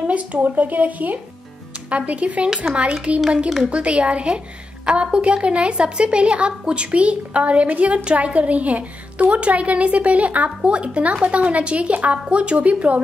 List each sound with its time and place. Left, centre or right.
0.0 s speech: right
1.9 s a woman's voice: right
3.3 s a woman's voice: centre
3.7 s a woman's voice: right